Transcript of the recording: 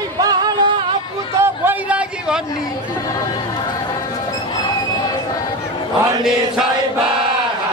पहाड आफू त बैरागी भन्ने। भन्ने छै।